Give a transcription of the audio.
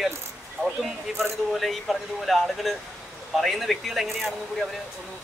അവർക്കും ഈ പറഞ്ഞതുപോലെ ആളുകൾ പറയുന്ന വ്യക്തികൾ എങ്ങനെയാണെന്നും കൂടി അവർ ഒന്ന്.